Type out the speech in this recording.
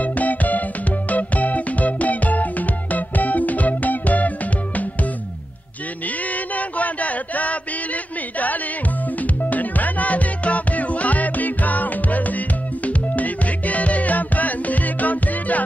Jenny nĩngwendete, believe me darling, and when I think of you I become crazy. Nifikirie mpenzi, consider.